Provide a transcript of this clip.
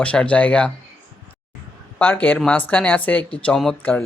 বসার জায়গা। পার্কের মাঝখানে আছে একটি চমৎকার।